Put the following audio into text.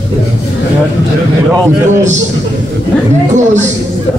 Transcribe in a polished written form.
Because.